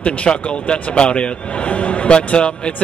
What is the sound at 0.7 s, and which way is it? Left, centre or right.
A man's voice, left.